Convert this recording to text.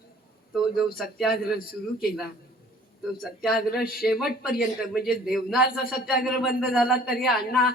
तो जो सत्याग्रह सुरू केला तो सत्याग्रह शेवटपर्यंत, म्हणजे देवनारचा सत्याग्रह बंद झाला तरी अण्णा.